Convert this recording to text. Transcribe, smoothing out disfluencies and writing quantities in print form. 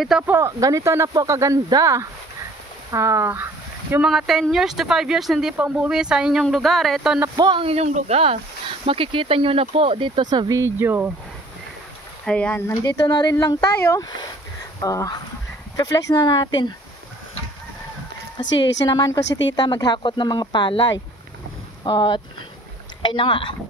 Ito po, ganito na po kaganda. Yung mga 10 years to 5 years hindi po umuwi sa inyong lugar. Ito na po ang inyong lugar. Makikita nyo na po dito sa video. Ayan, nandito na rin lang tayo. Reflex na natin. Kasi sinamahan ko si tita maghakot ng mga palay. Ay na nga.